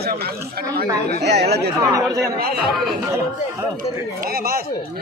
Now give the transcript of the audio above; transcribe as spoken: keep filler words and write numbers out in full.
ஐயா, எல்லாத்தையும்.